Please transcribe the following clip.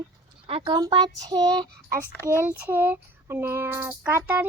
આ કંપાસ છે, આ સ્કેલ છે અને આ કાતર.